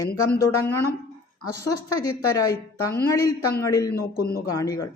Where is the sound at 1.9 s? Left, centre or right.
Centre.